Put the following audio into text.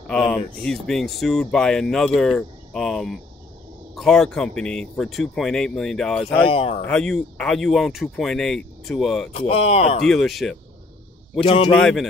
He's being sued by another car company for $2.8 million. How you own 2.8 to a dealership? What you driving?